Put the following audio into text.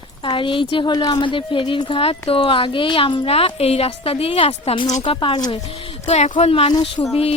আর এই যে হলো আমাদের ফেরির ঘাট। তো আগেই আমরা এই রাস্তা দিয়েই আসতাম নৌকা পার হয়ে। তো এখন মানুষ।